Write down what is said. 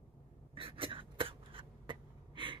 ちょっと待って。